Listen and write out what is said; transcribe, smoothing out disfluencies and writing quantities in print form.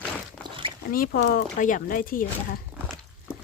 อันนี้พอขยำได้ที่แล้วนะคะ